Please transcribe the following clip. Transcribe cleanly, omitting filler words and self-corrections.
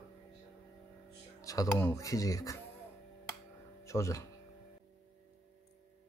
자동으로 켜지게끔 조절.